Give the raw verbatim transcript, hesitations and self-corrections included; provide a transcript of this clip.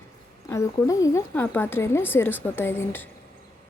ಅದು ಕೂಡ ಈಗ ಆ ಪಾತ್ರೆಯಲ್ಲೇ ಸೇರಿಸ್ಕೊತಾ ಇದ್ದೀನಿ ರೀ.